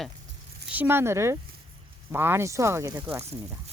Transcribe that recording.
씨마늘을 많이 수확하게 될 것 같습니다.